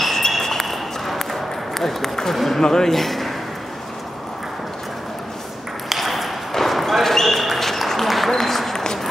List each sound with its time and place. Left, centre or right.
0.0 s a sound: centre
2.3 s speech: centre
2.6 s speech: centre
5.9 s ping: centre
6.5 s basketball bounce: centre
8.3 s applause: centre
8.7 s a sound: centre